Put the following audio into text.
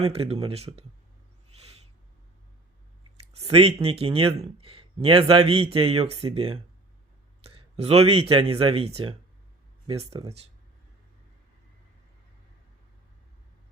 Придумали что-то. Сытники, не зовите ее к себе. Зовите, а не зовите. Бестолочь.